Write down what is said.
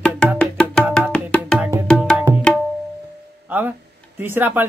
धा ते धा धा ते धा के धीना गिना। अब तीसरा।